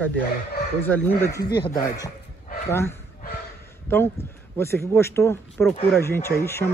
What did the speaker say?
Dela. Coisa linda de verdade, tá? Então, você que gostou, procura a gente aí, chama.